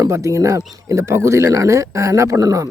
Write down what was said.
பார்த்தீங்கன்னா இந்த பகுதியில் நான் என்ன பண்ணணும்?